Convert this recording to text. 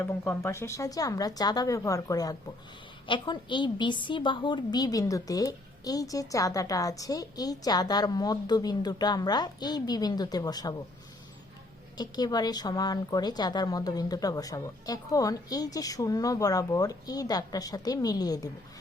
এবং কম্পাসের সাহায্যে আমরা চাঁদা ব্যবহার করে আঁকবো। এখন এই বিসি বাহুর বি বিন্দুতে এই যে চাঁদাটা আছে, এই চাঁদার মধ্যবিন্দুটা আমরা এই বি বিন্দুতে বসাবো। একেবারে সমান করে চাঁদার মধ্যবিন্দুটা বসাবো। এখন এই যে শূন্য বরাবর এই দাগটার সাথে মিলিয়ে দেব।